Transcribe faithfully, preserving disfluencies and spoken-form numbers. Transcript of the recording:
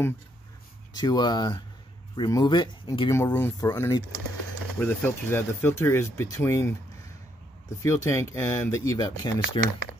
To uh, remove it and give you more room for underneath where the filter's at. The filter is between the fuel tank and the E V A P canister.